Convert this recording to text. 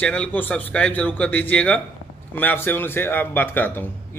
Channel को subscribe जरूर कर दीजिएगा। मैं आपसे उनसे आप बात कराता हूँ।